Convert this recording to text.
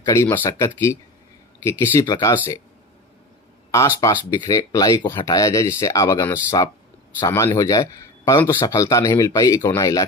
कड़ी मशक्कत की कि किसी प्रकार से आसपास बिखरे प्लाई को हटाया जाए जिससे आवागमन सामान्य हो जाए, परंतु सफलता नहीं मिल पाई। इकौना इलाके।